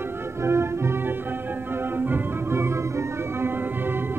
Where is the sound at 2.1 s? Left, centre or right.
Right.